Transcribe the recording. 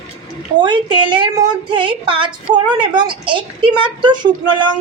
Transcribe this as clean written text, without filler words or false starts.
ওই তেলের মধ্যেই 5 ফোড়ন এবং একটি মাত্র শুকনো লঙ্কা।